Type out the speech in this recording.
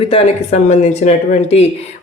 జీవితానికి సంబంధించినటువంటి.